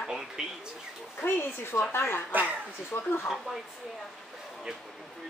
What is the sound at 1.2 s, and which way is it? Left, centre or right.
A woman's voice, left.